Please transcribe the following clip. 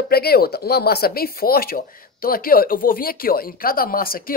Eu preguei outra, uma massa bem forte, ó. Então aqui, ó, eu vou vir aqui, ó, em cada massa aqui,